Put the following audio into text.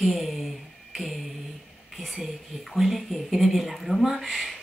Que se cuele, que quede bien la broma.